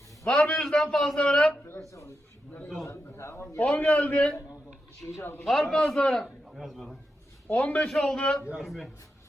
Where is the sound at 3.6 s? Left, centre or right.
Centre.